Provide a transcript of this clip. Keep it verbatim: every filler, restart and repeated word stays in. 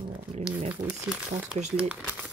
Le numéro ici, je pense que je l'ai.